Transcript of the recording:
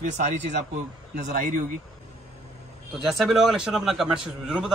ये सारी चीज़ आपको नजर आई रही होगी। तो जैसा भी लोग कलेक्शन अपना कमेंट सेक्शन में जरूर।